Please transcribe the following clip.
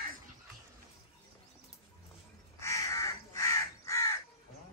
(no speech)